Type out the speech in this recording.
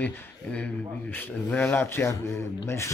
w relacjach mężczyzn.